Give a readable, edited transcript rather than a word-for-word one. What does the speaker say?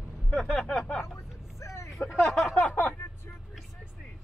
That was insane! You did 2 360s.